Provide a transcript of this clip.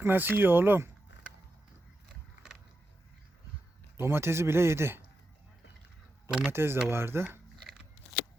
Nasıl yiyor oğlum? Domatesi bile yedi. Domates de vardı.